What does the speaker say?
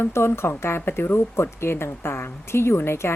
มต้นของการปฏิรูปกฎเกณฑ์ต่างๆ ที่อยู่ในการ